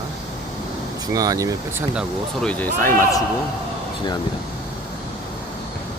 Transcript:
중앙 아니면 백 찬다고 서로 이제 사인 맞추고 진행합니다.